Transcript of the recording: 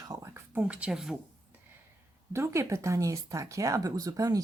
Wierzchołek w punkcie W. Drugie pytanie jest takie, aby uzupełnić